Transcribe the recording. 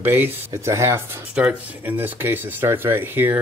Base. It's a half, starts, in this case it starts right here.